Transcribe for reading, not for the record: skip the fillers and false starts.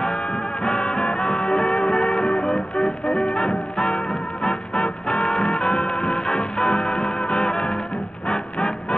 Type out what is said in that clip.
(no speech)